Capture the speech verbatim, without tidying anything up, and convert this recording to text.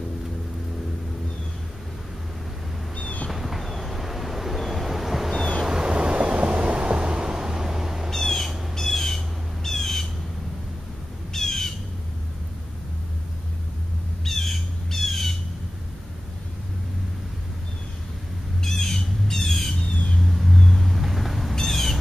(no speech)